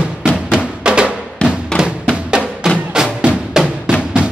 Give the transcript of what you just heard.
(no speech)